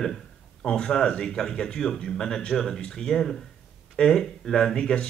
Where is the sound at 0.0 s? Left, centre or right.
Centre.